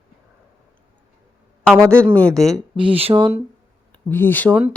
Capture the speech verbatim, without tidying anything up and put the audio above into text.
আমাদের মেয়েদের ভীষণ ভীষণ।